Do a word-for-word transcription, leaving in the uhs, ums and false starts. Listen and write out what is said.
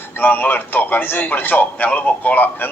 ഞങ്ങൾ എടുത്തോ, പിടിച്ചോ, ഞങ്ങൾ പൊക്കോളാം.